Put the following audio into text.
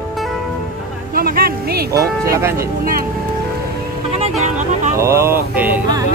Mau makan nih? Oh, silakan, Ci. Makan aja, nggak apa-apa. Oke.